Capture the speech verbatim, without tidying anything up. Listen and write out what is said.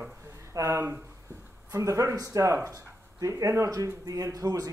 Um, from the very start, the energy, the enthusiasm,